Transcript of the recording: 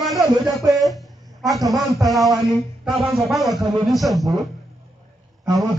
Náà ló jẹ́ pé a kàn máa ń tara wa ni tá a bá ń sọ pé àwọn kan lóníṣàngó àwọn.